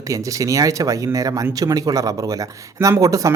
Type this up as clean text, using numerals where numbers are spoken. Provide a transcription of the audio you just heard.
25 ശനിയാഴ്ച വൈകുന്നേരം 5 മണിക്കുള്ള റബ്ബർ വില. നമുക്കൊട്ടും സമയം.